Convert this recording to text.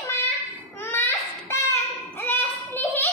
Master.